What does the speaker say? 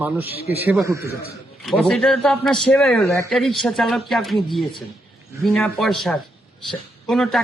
মানুষকে সেবা করতে চাচ্ছি। বস, এটা তো আপনার সেবাই হলো। একটা রিক্সা চালককে আপনি দিয়েছেন বিনা পয়সার, কোনো টাকা।